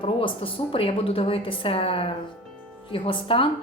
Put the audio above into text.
Просто супер. Я буду дивитися його стан.